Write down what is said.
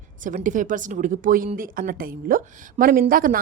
75% ఉడికిపోయింది అన్న టైంలో మనం ఇందాక